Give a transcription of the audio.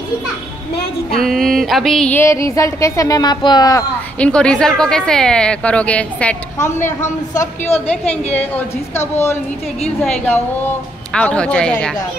मैं जीता। अभी ये रिजल्ट कैसे मैम, आप इनको रिजल्ट को कैसे करोगे सेट? हम सब की ओर देखेंगे और जिसका बॉल नीचे गिर जाएगा वो आउट हो जाएगा।